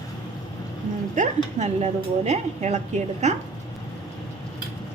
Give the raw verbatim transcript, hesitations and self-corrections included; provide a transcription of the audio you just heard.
എന്നിട്ട് നല്ലതുപോലെ ഇളക്കിയെടുക്കാം.